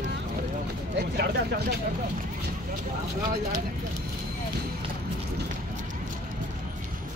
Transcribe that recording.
چڑھ جا، چڑھ جا، چڑھ جا۔